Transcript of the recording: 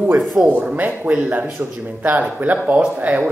Due forme, quella risorgimentale e quella post, è.